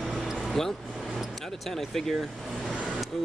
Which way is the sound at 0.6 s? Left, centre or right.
Centre.